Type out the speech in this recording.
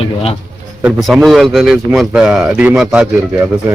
ஓகேவா? சார், இப்போ சமூக வலைத்தளத்தில் சும்மா அதிகமாக தாக்கு இருக்கு. அதை.